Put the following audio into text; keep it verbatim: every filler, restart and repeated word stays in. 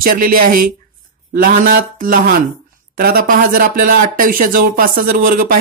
विचारलेली आहे लहानात लहान. तर आता पहा, जर आपल्याला अठ्ठावीसच्या जवळपासचा जर वर्ग पाहिजे.